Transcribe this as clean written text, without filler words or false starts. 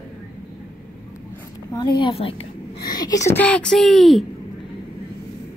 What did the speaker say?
Why do you have like... It's a taxi!